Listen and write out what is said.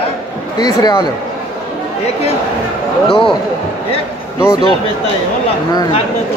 30 रियाल। एक दो। दो दो। नहीं।